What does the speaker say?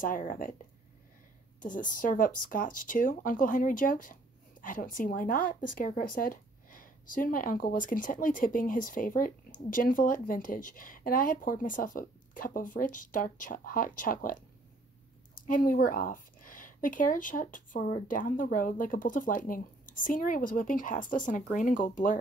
Desire of it. Does it serve up scotch too? Uncle Henry joked. I don't see why not, the Scarecrow said. Soon my uncle was contentedly tipping his favorite Gibelet vintage, and I had poured myself a cup of rich, dark hot chocolate. And we were off. The carriage shot forward down the road like a bolt of lightning. Scenery was whipping past us in a green and gold blur.